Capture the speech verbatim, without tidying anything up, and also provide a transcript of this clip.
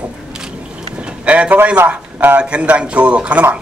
えー、ただいま、あ、絢爛郷土カヌマン。